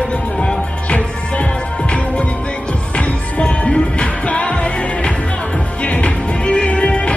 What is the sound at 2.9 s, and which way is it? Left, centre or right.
Music, left.